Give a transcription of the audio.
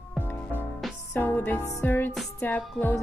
So the third step, close.